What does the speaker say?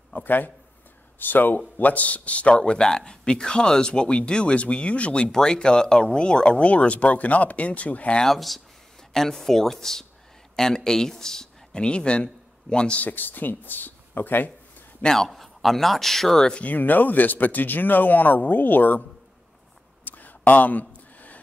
Okay? So let's start with that, because what we do is we usually break a ruler. A ruler is broken up into halves and fourths and eighths and even 1/16ths. Okay? Now, I'm not sure if you know this, but did you know on a ruler,